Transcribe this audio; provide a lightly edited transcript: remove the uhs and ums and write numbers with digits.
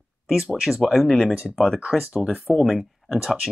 These watches were only limited by the crystal deforming and touching.